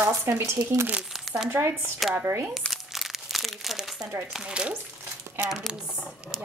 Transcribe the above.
We're also going to be taking these sun-dried strawberries. I'm sure you've heard of sun-dried tomatoes, and these